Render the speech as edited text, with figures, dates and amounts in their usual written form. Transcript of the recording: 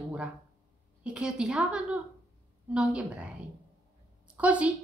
E che odiavano noi ebrei. Così.